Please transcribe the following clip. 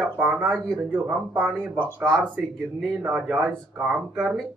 पाना, ये रंजो गम पाने, वक़ार से गिरने, नाजायज़ काम करने।